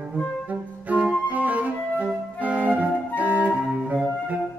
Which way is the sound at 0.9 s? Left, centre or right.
Right.